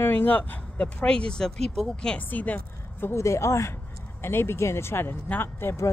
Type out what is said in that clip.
Up the praises of people who can't see them for who they are, and they begin to try to knock their brother.